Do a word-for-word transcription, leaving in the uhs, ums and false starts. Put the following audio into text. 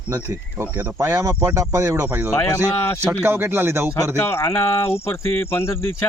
નથી. ઓકે, તો પાયામાં પટ આપવા એવડો ફાયદો છે. પછી પાયામાં છંટકાવ કેટલા લીધા ઉપરથી? છંટકાવ આના ઉપરથી પંદર દી.